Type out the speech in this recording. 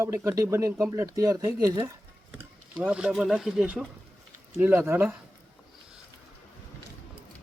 આપણી કઢી બનીને કમ્પ્લીટ તૈયાર થઈ ગઈ છે. હવે આપણે આમાં નાખી દઈશું લીલા ધાણા.